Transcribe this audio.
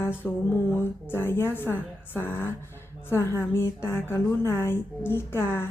Somo ca yasasā saha mettākaruṇākāyikā.